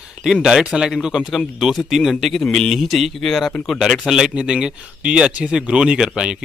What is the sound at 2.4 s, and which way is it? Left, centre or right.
Speech, centre.